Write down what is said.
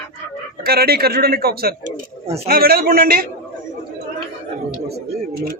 అక్క రెడీ, ఇక్కడ చూడండి అక్క ఒకసారి. నా వెడల్పు ఉండండి.